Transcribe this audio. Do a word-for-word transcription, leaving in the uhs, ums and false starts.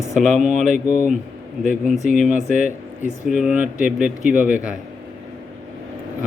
আসসালামু আলাইকুম। দেখুন চিংড়ি মাছে স্পিরুলিনার ট্যাবলেট কিভাবে খায়।